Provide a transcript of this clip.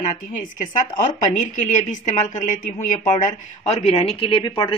बनाती हूँ इसके साथ। और पनीर के लिए भी इस्तेमाल कर लेती हूँ ये पाउडर, और बिरयानी के लिए भी पाउडर।